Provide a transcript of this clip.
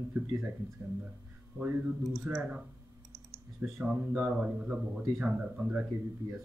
50 seconds के अंदर। और ये जो दूसरा है ना, इस पर शानदार वाली, मतलब बहुत ही शानदार 15 kbps।